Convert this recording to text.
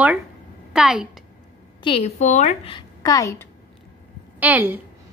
Kite. K for kite. L.